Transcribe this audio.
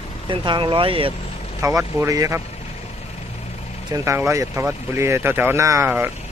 เส้นทางร้อยเอ็ดทวัดบุรีครับ เส้นทางร้อยเอ็ดทวัดบุรีแถวๆหน้า